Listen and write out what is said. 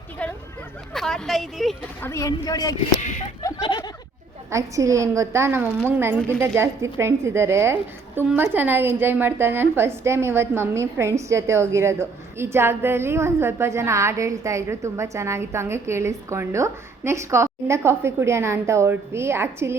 ಹಾಡ್ತಾ ಇದೀವಿ. ಅದು ಹೆಣ್ಣು ಜೋಡಿ ಅಕ್ಕಿ. ಆ್ಯಕ್ಚುಲಿ ಏನು ಗೊತ್ತಾ, ನಮ್ಮ ಅಮ್ಮಂಗೆ ನನಗಿಂತ ಜಾಸ್ತಿ ಫ್ರೆಂಡ್ಸ್ ಇದ್ದಾರೆ. ತುಂಬ ಚೆನ್ನಾಗಿ ಎಂಜಾಯ್ ಮಾಡ್ತಾರೆ. ನಾನು ಫಸ್ಟ್ ಟೈಮ್ ಇವತ್ತು ಮಮ್ಮಿ ಫ್ರೆಂಡ್ಸ್ ಜೊತೆ ಹೋಗಿರೋದು. ಈ ಜಾಗದಲ್ಲಿ ಒಂದು ಸ್ವಲ್ಪ ಜನ ಹಾಡು ಹೇಳ್ತಾ ಇದ್ರು, ತುಂಬ ಚೆನ್ನಾಗಿತ್ತು. ಹಂಗೆ ಕೇಳಿಸ್ಕೊಂಡು ನೆಕ್ಸ್ಟ್ ಕಾಫಿಯಿಂದ ಕಾಫಿ ಕುಡಿಯೋಣ ಅಂತ ಹೊರಟ್ವಿ ಆ್ಯಕ್ಚುಲಿ.